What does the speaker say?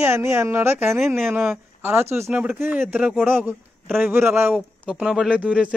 అని అన్నాడు. కానీ నేను అలా చూసినప్పటికీ ఇద్దరు కూడా ఒక డ్రైవర్ అలా ఉప్పనబడిలో దూరేసి.